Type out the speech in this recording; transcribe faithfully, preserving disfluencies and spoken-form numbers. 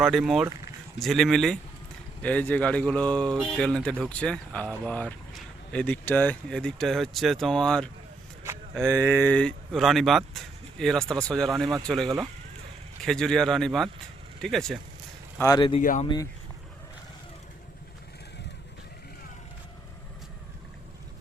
গাড়ি মোড় ঝিলিমিলি, এই যে গাড়িগুলো তেল নিতে ঢুকছে। আবার এদিকটায় এদিকটায় হচ্ছে তোমার এই রানীবাঁধ, এই রাস্তাটা সোজা রানীবাঁধ চলে গেল, খেজুরিয়া রানীবাঁধ, ঠিক আছে। আর এদিকে আমি।